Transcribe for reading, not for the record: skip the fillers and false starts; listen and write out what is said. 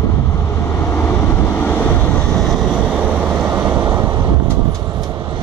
(no speech)